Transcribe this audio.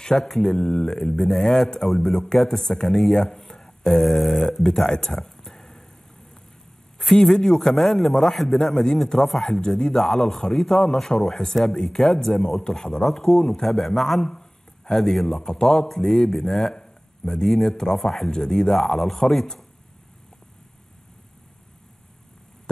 شكل البنايات أو البلوكات السكنية بتاعتها. في فيديو كمان لمراحل بناء مدينة رفح الجديدة على الخريطة نشروا حساب إيكاد زي ما قلت لحضراتكم. نتابع معا هذه اللقطات لبناء مدينة رفح الجديدة على الخريطة.